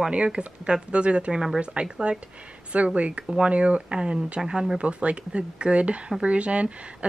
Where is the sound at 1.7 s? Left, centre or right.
Right.